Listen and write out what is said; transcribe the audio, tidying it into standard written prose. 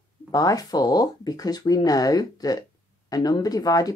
by 4, because we know that a number divided